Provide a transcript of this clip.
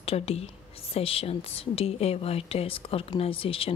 Study sessions, DIY task organization.